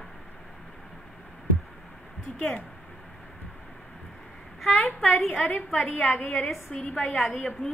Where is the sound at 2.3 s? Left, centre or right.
Left.